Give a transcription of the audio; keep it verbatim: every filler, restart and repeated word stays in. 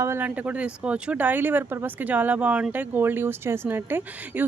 కావాలంటే కూడా తీసుకోవచ్చు. డైలీ వేర్ పర్పస్కి చాలా బాగుంటాయి. గోల్డ్ యూస్ చేసినట్టే. యూస్.